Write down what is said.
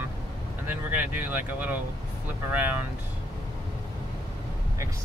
And then we're gonna do like a little flip around.